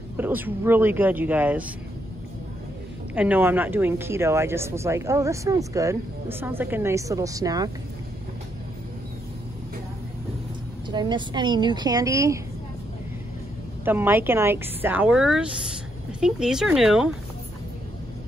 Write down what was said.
But it was really good, you guys. And no, I'm not doing keto. I just was like, oh, this sounds good. This sounds like a nice little snack. Did I miss any new candy? The Mike and Ike Sours. I think these are new.